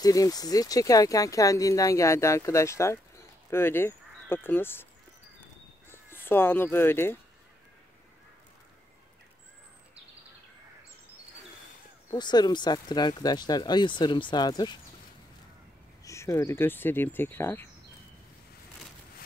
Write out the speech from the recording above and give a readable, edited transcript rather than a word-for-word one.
Göstereyim size. Çekerken kendinden geldi arkadaşlar. Böyle bakınız. Soğanı böyle. Bu sarımsaktır arkadaşlar. Ayı sarımsağıdır. Şöyle göstereyim tekrar.